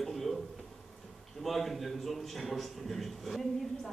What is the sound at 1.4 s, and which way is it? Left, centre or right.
A man's voice, centre.